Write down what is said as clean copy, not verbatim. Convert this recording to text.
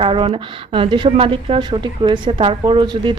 কারণ যেসব মালিকরা সঠিক রয়েছে তারপরও যদি